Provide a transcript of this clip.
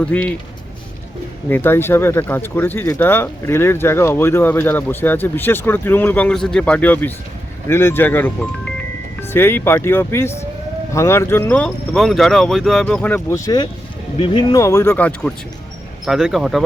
বিরোধী নেতা হিসাবে একটা কাজ করেছি, যেটা রেলের জায়গা অবৈধভাবে যারা বসে আছে, বিশেষ করে তৃণমূল কংগ্রেসের যে পার্টি অফিস রেলের জায়গার উপর, সেই পার্টি অফিস ভাঙার জন্য এবং যারা অবৈধভাবে ওখানে বসে বিভিন্ন অবৈধ কাজ করছে তাদেরকে হটাবার।